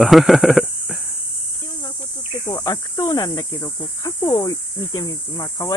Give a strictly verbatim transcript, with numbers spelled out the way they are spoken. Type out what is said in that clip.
誠ってこう悪党なんだけど、こう過去を見てみるとまあ可愛